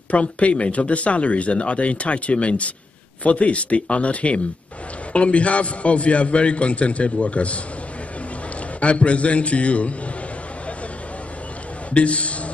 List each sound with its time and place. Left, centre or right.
0.1 s speech: left
8.7 s speech: left
11.9 s speech: left